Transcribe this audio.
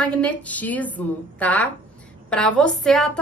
Magnetismo, tá? Para você